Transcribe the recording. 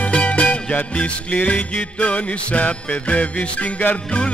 Γιατί σκληρή γειτόνισσα παιδεύεις την καρδούλα.